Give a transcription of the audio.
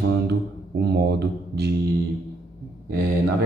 O modo de navegar.